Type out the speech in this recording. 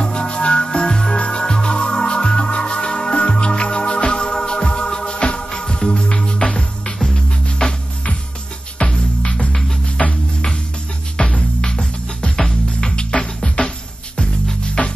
(no speech)